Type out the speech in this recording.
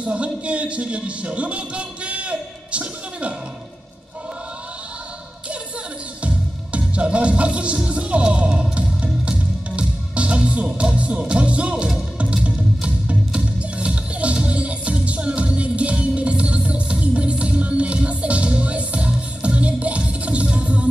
함께 즐겨주시죠. 음악과 함께 출발합니다. 자, 다 같이 박수 치면서 박수, 박수, 박수.